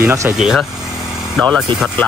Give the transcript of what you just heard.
Thì nó sẽ dễ hơn. Đó là kỹ thuật làm.